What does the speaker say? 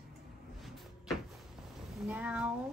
Now